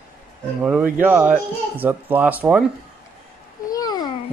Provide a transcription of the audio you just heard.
And what do we got? Is that the last one? Yeah.